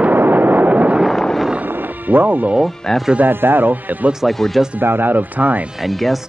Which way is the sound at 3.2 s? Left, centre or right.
Right.